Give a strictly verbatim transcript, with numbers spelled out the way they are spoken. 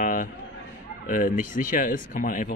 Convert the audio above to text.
äh, nicht sicher ist, kann man einfach